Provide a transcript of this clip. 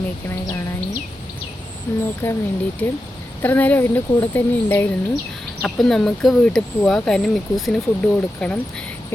മേയ്ക്കണത് കാണാൻ നോക്കാൻ വേണ്ടിയിട്ട് ഇത്ര നേരം അവന്റെ കൂടെ തന്നെ ഉണ്ടായിരുന്നു. അപ്പം നമുക്ക് വീട്ടിൽ പോവാം, കാരണം മിക്കൂസിന് ഫുഡ് കൊടുക്കണം.